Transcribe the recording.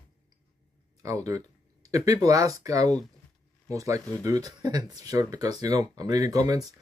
I will do it. If people ask, I will most likely do it. That's for sure, because, you know, I'm reading comments.